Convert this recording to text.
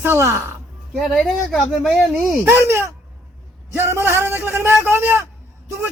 সালাম। কে রে কাকা, আপনার মাইয়া নি? তার মিয়া যারা মারা হারা দেখলে কেন মায়া কো মিয়া তুমি।